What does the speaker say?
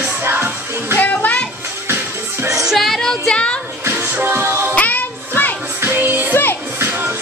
Pirouette. Straddle down. And swing. Swing.